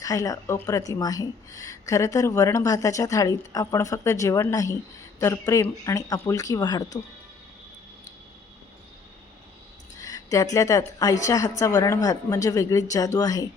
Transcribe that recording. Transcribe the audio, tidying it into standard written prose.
खायला अप्रतिम आहे. खरं तर वरण भाताच्या थाळीत आपण फक्त जेवण नाही, तर प्रेम आणि आपुलकी वाढतो. त्यातल्या त्यात आईच्या हातचा वरण भात म्हणजे वेगळीच जादू आहे.